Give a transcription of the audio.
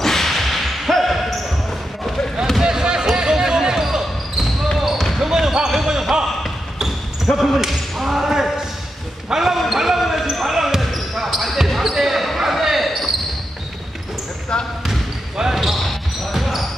병관이 형 가, 병관이 형 가. 병관이. 달라고 해야지, 달라고 해야지. 반대, 반대, 반대. 됐다. 와야지.